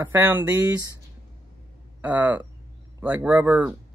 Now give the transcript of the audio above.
I found these like rubber